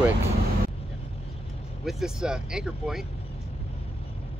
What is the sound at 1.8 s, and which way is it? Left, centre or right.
Speech, centre.